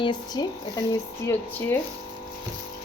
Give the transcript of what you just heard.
নিয়ে এসেছি, এটা নিয়ে এসেছি হচ্ছে।